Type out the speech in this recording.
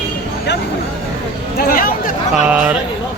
আর।